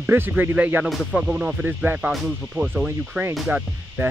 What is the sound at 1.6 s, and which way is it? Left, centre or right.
Speech, right.